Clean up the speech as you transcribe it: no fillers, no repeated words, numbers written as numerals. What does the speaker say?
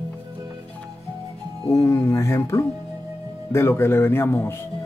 Un ejemplo de lo que le veníamos